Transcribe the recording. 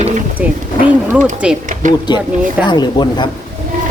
วิ่ง 7วิ่งรูด7 รูด7 งวดนี้จ้ะ ล่างหรือบนครับ